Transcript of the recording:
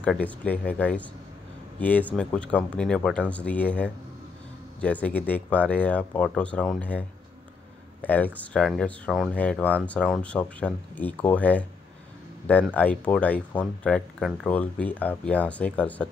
का डिस्प्ले है गाइस। ये इसमें कुछ कंपनी ने बटन्स दिए हैं, जैसे कि देख पा रहे हैं आप, ऑटो सराउंड है, elk standard surround है, advance surrounds option, eco है, then iPod iPhone direct control भी आप यहाँ से कर सकते।